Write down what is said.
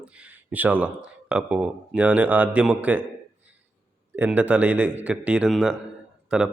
ഇൻഷാ അല്ലാഹ്. അപ്പോൾ ഞാൻ ആദ്യമൊക്കെ എന്റെ തലയിൽ കെട്ടിയിരുന്ന തല.